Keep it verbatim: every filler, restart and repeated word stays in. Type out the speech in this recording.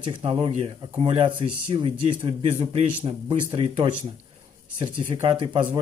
Технология аккумуляции силы действует безупречно, быстро и точно. Сертификаты позволят.